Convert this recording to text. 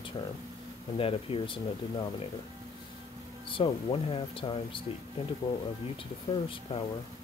term, and that appears in the denominator. So 1/2 times the integral of u to the first power.